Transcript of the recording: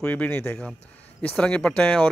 कोई भी नहीं देगा। इस तरह के पट्टे हैं। और।